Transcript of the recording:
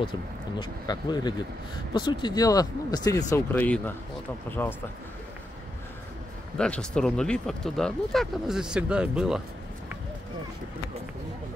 Посмотрим немножко, как выглядит. По сути дела, ну, гостиница «Украина». Вот там, пожалуйста. Дальше в сторону Липок туда. Ну, так оно здесь всегда и было.